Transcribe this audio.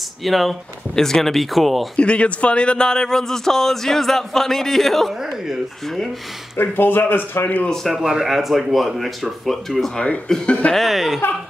You know, is going to be cool. You think it's funny that not everyone's as tall as you? Is that funny to you? Hilarious, dude. Like pulls out this tiny little step ladder, adds like what, an extra foot to his height? Hey.